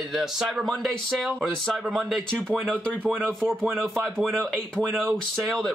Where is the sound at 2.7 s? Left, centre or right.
Right.